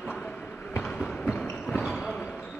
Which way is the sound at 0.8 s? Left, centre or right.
Centre.